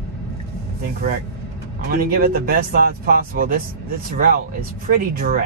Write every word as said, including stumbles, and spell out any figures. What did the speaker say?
It's incorrect. I'm gonna give it the best odds possible. This, this route is pretty direct.